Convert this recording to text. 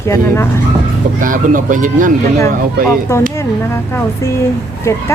เขียนนะเนาะ ปากกาเพิ่นเอาไปเฮ็ดงานเพิ่นเลยว่าเอาไป ออกตัวเน้นนะคะ94 79